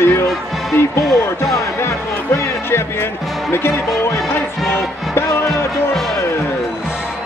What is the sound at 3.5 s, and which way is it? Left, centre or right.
Speech, left.